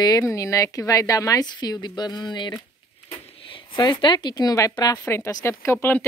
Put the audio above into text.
Menina, é que vai dar mais fio de bananeira. Só esse daqui que não vai pra frente. Acho que é porque eu plantei.